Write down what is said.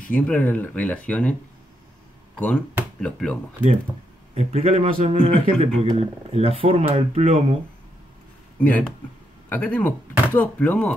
Siempre relacionen con los plomos. Bien, explícale más o menos a la gente, porque la forma del plomo. Mira, acá tenemos dos plomos.